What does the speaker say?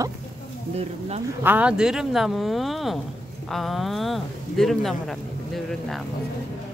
느릅나무. 아, 느릅나무. 아, 느릅나무랍니다. 느릅나무.